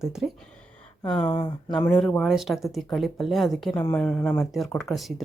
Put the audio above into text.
ರೀ. ನಮ್ಮ ಮನೆಯವ್ರಿಗೆ ಭಾಳ ಇಷ್ಟ ಆಗ್ತೈತಿ ಕಳ್ಳಿ ಪಲ್ಯ, ಅದಕ್ಕೆ ನಮ್ಮ ಅತ್ತೆಯವ್ರು ಕೊಟ್ಟು ಕಳಿಸಿದ್ರು.